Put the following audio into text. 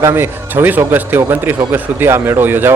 આગામી 26 ઓગસ્ટથી 29 ઓગસ્ટ સુધી આ મેળો યોજાવાનો.